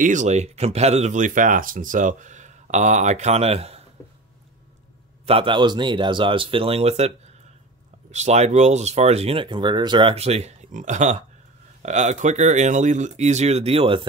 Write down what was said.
Easily, competitively fast. And so I kind of thought that was neat as I was fiddling with it. Slide rules, as far as unit converters, are actually quicker and a little easier to deal with.